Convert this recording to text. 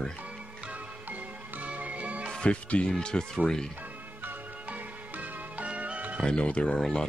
15 to 3. I know there are a lot